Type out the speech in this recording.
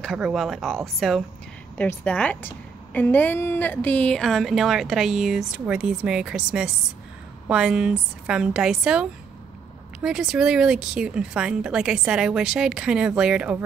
Cover well at all. So there's that. And then the nail art that I used were these Merry Christmas ones from Daiso. They're just really, really cute and fun. But like I said, I wish I had kind of layered over